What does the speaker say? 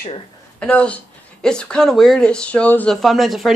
I know it's kind of weird. It shows the Five Nights at Freddy's.